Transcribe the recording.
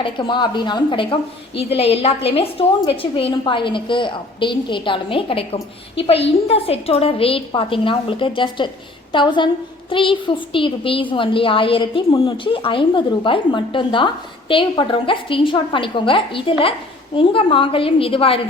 கிடைக்குமா அப்படின்னாலும் கிடைக்கும். இதில் எல்லாத்துலேயுமே ஸ்டோன் வச்சு வேணும்ப்பா எனக்கு அப்படின்னு கேட்டாலுமே கிடைக்கும். இப்போ இந்த செட்டோட ரேட் பார்த்தீங்கன்னா உங்களுக்கு just 1350 rupees only. 1350 ரூபாய் மட்டும்தான். தேவைப்படுறவங்க ஸ்க்ரீன்ஷாட் பண்ணிக்கோங்க. இதில் உங்கள் மாங்கல்யம் இதுவாக இருந்தால்.